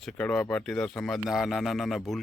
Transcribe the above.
કડવા પાટીદાર સમાજના આ નાના નાના ભૂલ.